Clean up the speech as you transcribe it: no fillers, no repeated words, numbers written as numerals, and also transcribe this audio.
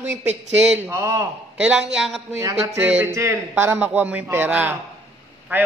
Mo yung petsel. Oo. Kailangan iangat mo yung Iangat ko yung petsel petsel. Para makuha mo yung pera. Oo, ano?